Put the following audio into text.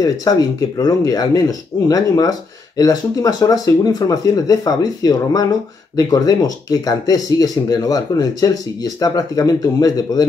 De Xabi en que prolongue al menos un año más. En las últimas horas, según informaciones de Fabrizio Romano, recordemos que Kanté sigue sin renovar con el Chelsea y está prácticamente un mes de poder